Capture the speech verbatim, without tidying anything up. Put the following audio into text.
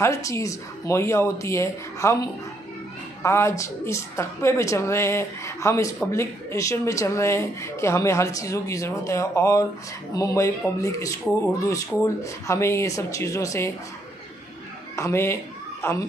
हर चीज़ मुहैया होती है। हम आज इस तक़वे पे चल रहे हैं, हम इस पब्लिकेशन में चल रहे हैं कि हमें हर चीज़ों की ज़रूरत है और Mumbai public school Urdu school हमें ये सब चीज़ों से हमें हम।